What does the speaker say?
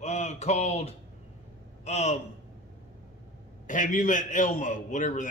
called Have You Met Elmo? Whatever